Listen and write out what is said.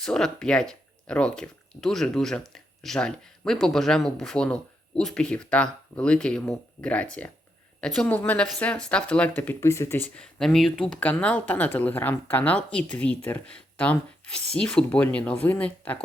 45 років. Дуже-дуже жаль. Ми побажаємо Буфону успіхів та велике йому грація. На цьому в мене все. Ставте лайк та підписуйтесь на мій YouTube канал та на телеграм канал і Twitter. Там всі футбольні новини також.